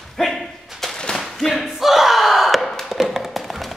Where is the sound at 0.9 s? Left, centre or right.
Centre.